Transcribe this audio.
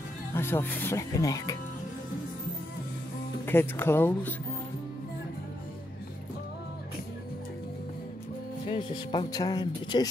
I thought, flipping heck. Kids' clothes. It is, it's about time. It is.